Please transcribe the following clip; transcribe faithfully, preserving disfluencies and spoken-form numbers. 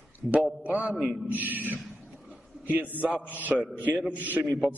Bo pamięć jest zawsze pierwszym i